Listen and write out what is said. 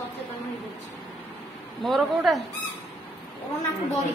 ସଚେତନ ହେଇପଡୁଛି। ମୋର କୋଉଟା? କରୋନାକୁ ଡରି।